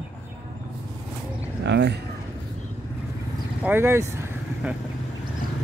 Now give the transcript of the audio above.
Okay. Okay guys.